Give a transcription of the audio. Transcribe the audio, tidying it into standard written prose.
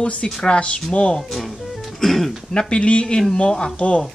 Si crush mo. Napiliin mo ako.